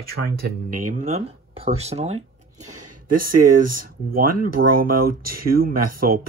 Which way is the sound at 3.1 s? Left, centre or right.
Right.